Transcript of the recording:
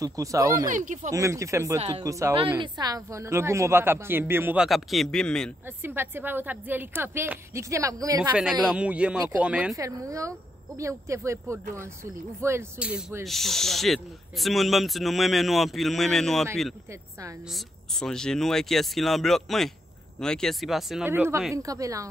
Tout kou sa yo menn. Ou menm ki fè m pran tout kou sa yo menn. Nan goumen ou pa kab kenbe m, ou pa kab kenbe m menn. Si m pat se pa ou tap di li kanpe, li kite m ap goumen li pa fè anyen. Bon fè nèg lan mouye m ankò menn. Mwen k fè l mouye w, oubyen ou k te voye po dlo an sou li. Ou voye l sou li, voye l sou li. Shit. Timoun ban m di nou m renmen nou anpil, m renmen nou anpil. Sonje nou wè kiyès ki lan blòk mwen. Nou wè kiyès ki pase lan blòk mwen. Epi nou pap vin kanpe la.